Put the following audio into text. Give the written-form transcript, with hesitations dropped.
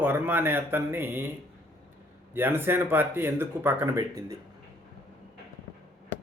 వర్మ అనే అతన్ని జనసేన పార్టీ ఎందుకు పక్కన పెట్టింది?